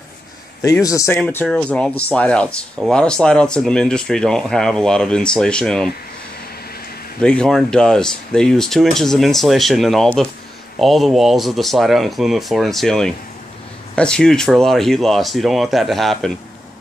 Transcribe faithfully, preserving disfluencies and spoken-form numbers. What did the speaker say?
They use the same materials in all the slide outs. A lot of slide outs in the industry don't have a lot of insulation in them. Bighorn does. They use two inches of insulation in all the all the walls of the slide out, including the floor and ceiling. That's huge for a lot of heat loss. You don't want that to happen.